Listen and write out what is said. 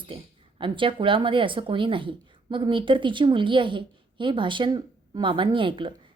आमच्या कुळामध्ये असं कोणी नाही. मग मी तर तिची मुलगी आहे. हे भाषण मामांनी ऐकलं.